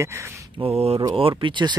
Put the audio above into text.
और पीछे से।